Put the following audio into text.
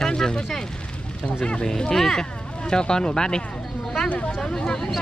Trong rừng về thế thì cho con một bát đi.